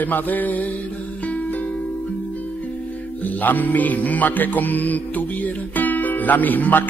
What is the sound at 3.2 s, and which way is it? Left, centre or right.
Music, left.